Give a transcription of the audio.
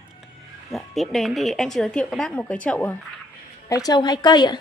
Dạ, tiếp đến thì em chỉ giới thiệu các bác một cái chậu ở đây, trâu hay cây ạ.